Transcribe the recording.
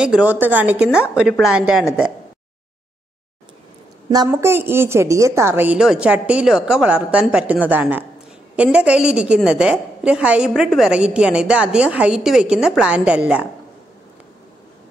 Growth കാണിക്കുന്ന ഒരു പ്ലാന്റാണിത്. നമുക്ക് ഈ ചെടിയെ തറയിലോ ചട്ടിയിലോ ഒക്കെ വളർത്താൻ പറ്റുന്നതാണ്. എന്റെ കയ്യിലിരിക്കുന്നത് ഒരു ഹൈബ്രിഡ് വെറൈറ്റിയാണ്. ഇത് അധികം ഹൈറ്റ് വയ്ക്കുന്ന പ്ലാന്റ് അല്ല.